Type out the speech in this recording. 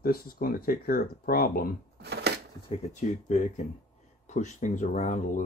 This is going to take care of the problem. To take a toothpick and push things around a little.